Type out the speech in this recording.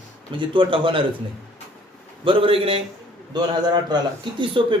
म्हणजे तोटा होणारच नाही. बरोबर आहे की नाही? 2018ला किती सोपे.